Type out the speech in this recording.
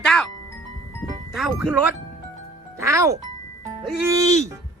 เจ้า เจ้าขึ้นรถ เจ้า เฮ้ย